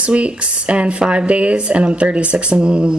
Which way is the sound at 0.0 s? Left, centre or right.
Right.